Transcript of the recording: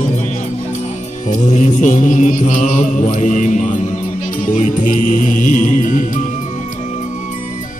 海風給慰問每天。